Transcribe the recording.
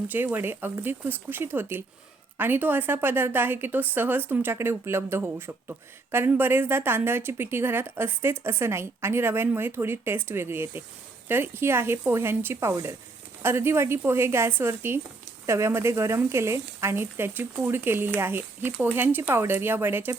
तुमचे वडे अगदी खुसखुशीत होतील आणि तो असा पदार्थ आहे की तो सहज तुमच्याकडे उपलब्ध होऊ शकतो, कारण बरेचदा तांदळाची पिठी घरात असतेच असं नाही आणि रव्यांमुळे थोडी टेस्ट वेगळी येते. तर ही आहे पोह्यांची पावडर. अर्धी वाटी पोहे गॅसवरती तव्यामध्ये गरम केले आणि त्याची पूड केलेली आहे. ही पोह्यांची पावडर या वड्याच्या.